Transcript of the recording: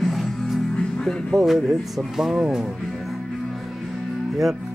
The bullet hits a bone. Yep.